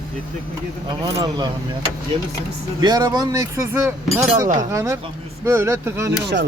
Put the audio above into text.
Aman Allah'ım ya. Gelirseniz size de Bir arabanın egzozu nasıl İnşallah. tıkanır? Böyle tıkanıyormuş. İnşallah.